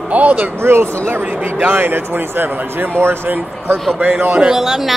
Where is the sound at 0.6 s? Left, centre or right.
Right.